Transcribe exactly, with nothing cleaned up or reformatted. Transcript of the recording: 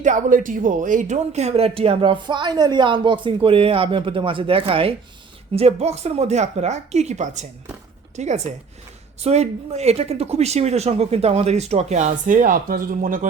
Double eight Ivo এই drone ক্যামেরাটি আমরা ফাইনালি আনবক্সিং করে আমি আপনাদের মাঝে দেখাই যে বক্সের মধ্যে আপনারা কি কি পাচ্ছেন, ঠিক আছে? সো এই এটা কিন্তু খুবই সীমিত সংখ্যক কিন্তু আমাদের স্টকে আছে। আপনারা যদি মনে করেন।